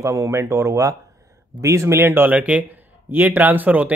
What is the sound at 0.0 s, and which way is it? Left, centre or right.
Speech, right.